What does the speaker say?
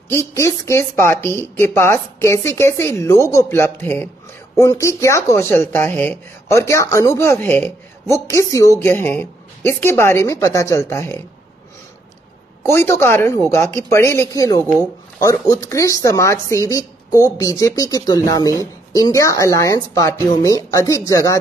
कि किस किस पार्टी के पास कैसे कैसे लोग उपलब्ध हैं, उनकी क्या कौशलता है और क्या अनुभव है, वो किस योग्य हैं, इसके बारे में पता चलता है। कोई तो कारण होगा कि पढ़े लिखे लोगों और उत्कृष्ट समाज सेवी को बीजेपी की तुलना में इंडिया अलायंस पार्टियों में अधिक जगह।